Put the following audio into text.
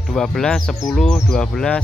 12, 10, 12.